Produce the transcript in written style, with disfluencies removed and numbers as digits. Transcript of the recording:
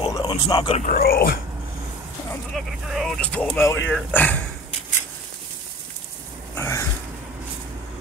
Oh, that one's not gonna grow. That one's not gonna grow. Just pull them out here.